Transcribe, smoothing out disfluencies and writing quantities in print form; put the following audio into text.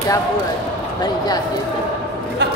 家夫人，穿一下鞋子。